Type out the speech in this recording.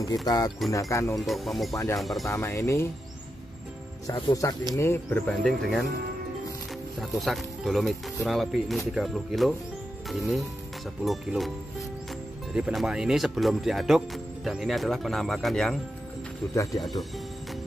Kita gunakan untuk pemupukan yang pertama ini, satu sak ini berbanding dengan satu sak dolomit, kurang lebih ini 30 kilo, ini 10 kilo. Jadi penampakan ini sebelum diaduk dan ini adalah penampakan yang sudah diaduk.